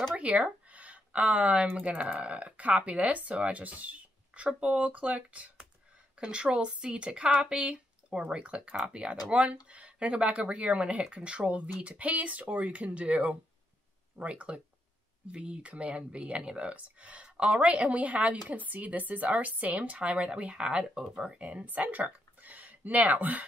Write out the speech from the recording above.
Over here, I'm gonna copy this. So I just triple clicked, Control C to copy, or right click copy, either one. I'm gonna come back over here. I'm gonna hit Control V to paste, or you can do right click V, Command V, any of those. All right, and we have, you can see this is our same timer that we had over in Sendtric. Now,